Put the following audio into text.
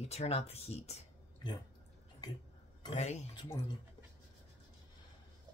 You turn off the heat. Yeah. Okay. Go ahead. Ready? Put some more in there.